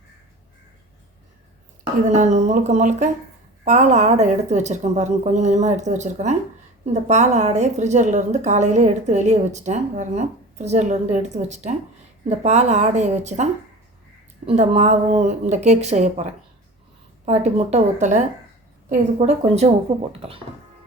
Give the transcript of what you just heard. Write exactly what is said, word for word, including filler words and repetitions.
இது நான் முழுக்க முழுக்க பால் ஆடை எடுத்து வச்சுருக்கேன் பாருங்கள், கொஞ்சம் கொஞ்சமாக எடுத்து வச்சுருக்கிறேன். இந்த பால் ஆடையை ஃப்ரிட்ஜர்லேருந்து காலையிலே எடுத்து வெளியே வச்சுட்டேன் பாருங்கள், ஃப்ரிட்ஜர்லேருந்து எடுத்து வச்சுட்டேன். இந்த பால் ஆடையை வச்சு தான் இந்த மாவும் இந்த கேக் செய்ய போகிறேன். பாட்டி முட்டை ஊற்றலை. இப்போ இது கூட கொஞ்சம் உப்பு போட்டுக்கலாம்.